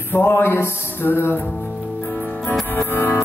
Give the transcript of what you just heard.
Before you stood up.